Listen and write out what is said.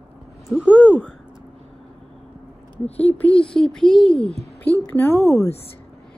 Woohoo! CP, CP, pink nose.